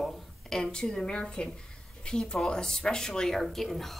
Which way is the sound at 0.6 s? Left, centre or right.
Centre.